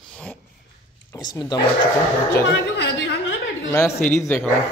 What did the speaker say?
इसमें दम आ चुका है बहुत ज़्यादा। मैं सीरीज़ देख रहा हूँ।